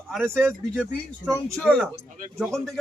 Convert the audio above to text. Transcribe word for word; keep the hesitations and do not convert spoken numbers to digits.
RSS, BJP strong ছিল না। যখন থেকে।